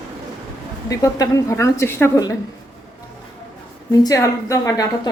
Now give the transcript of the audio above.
বিপদটা এখন ঘটানোর চেষ্টা করলেন। নিচে আলুর দম আর ডাঁটা।